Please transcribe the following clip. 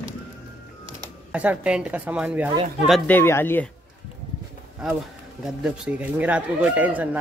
ऐसा टेंट का सामान भी आ गया, गद्दे भी आ लिए। अब गद्दे से ही करेंगे रात को, कोई टेंशन ना।